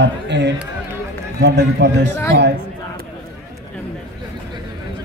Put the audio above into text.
8, Gandaki Pradesh 5।